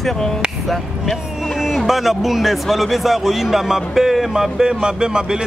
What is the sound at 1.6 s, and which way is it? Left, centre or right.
A man's voice, centre.